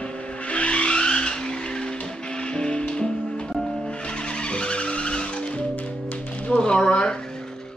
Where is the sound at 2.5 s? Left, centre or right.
Left.